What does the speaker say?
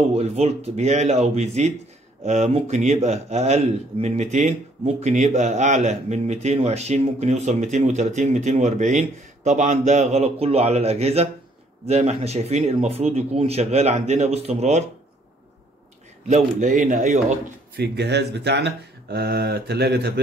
الفولت بيعلى أو بيزيد، ممكن يبقى أقل من 200، ممكن يبقى أعلى من 220، ممكن يوصل 230، 240. طبعا ده غلط كله على الأجهزة. زي ما إحنا شايفين المفروض يكون شغال عندنا باستمرار. لو لقينا اي عطل في الجهاز بتاعنا، تلاجة تبريد.